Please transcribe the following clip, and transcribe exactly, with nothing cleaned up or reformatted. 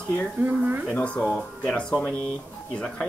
Here, and also there are so many izakaya.